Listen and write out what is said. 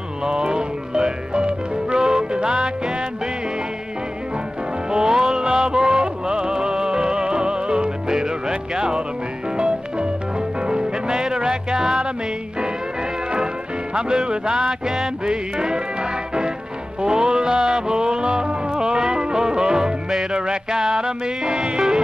Lonely, broke as I can be. Oh love, it made a wreck out of me. It made a wreck out of me. I'm blue as I can be. Oh love, made a wreck out of me.